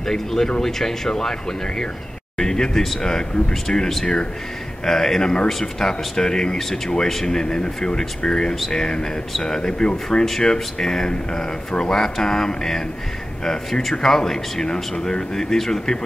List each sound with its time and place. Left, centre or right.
0.0 s speech: centre
2.3 s speech: centre
10.0 s speech: centre